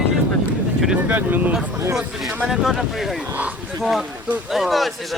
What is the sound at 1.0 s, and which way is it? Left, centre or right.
Speech, right.